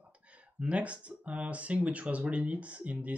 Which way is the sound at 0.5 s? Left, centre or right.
Right.